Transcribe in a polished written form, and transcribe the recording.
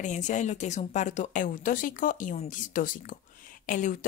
Diferencia de lo que es un parto eutócico y un distócico. El